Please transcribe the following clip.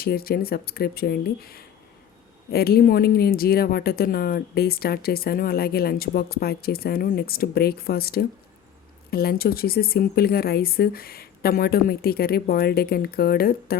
Share చేయండి, subscribe చేయండి. Early morning నేను జీరా వాటర్తో నా డే స్టార్ట్ చేశాను. అలాగే lunch box pack చేశాను. Next breakfast, lunch వచ్చేసి సింపుల్గా rice, tomato methi curry, boiled egg and curd.